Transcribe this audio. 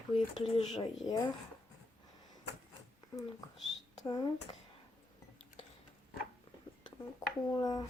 Spróbuję bliżej je. Jakoś tak. Tą kulę.